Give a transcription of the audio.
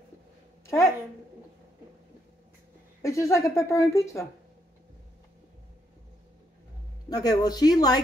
Try it. It's just like a pepperoni pizza. Okay, well, she likes